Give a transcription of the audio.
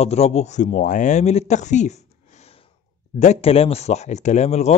أضربه في معامل التخفيف. ده الكلام الصح. الكلام الغلط.